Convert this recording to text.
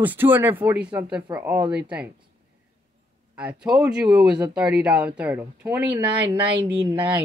Was 240 something for all the things. I told you it was a $30 turtle. $29.99.